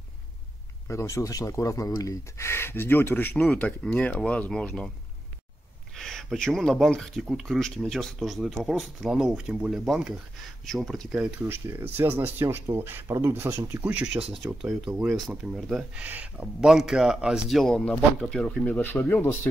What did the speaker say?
Поэтому все достаточно аккуратно выглядит. Сделать вручную так невозможно. Почему на банках текут крышки? Мне часто тоже задают вопрос, это на новых, тем более, банках, почему протекают крышки. Это связано с тем, что продукт достаточно текучий, в частности, вот Toyota VS, например, да. Банка сделана, банка, во-первых, имеет большой объем, 20